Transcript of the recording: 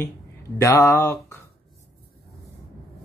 Dark.